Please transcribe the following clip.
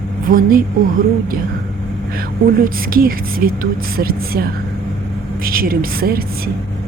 Вони у грудях, у людських цвітуть серцях, в щирім серці.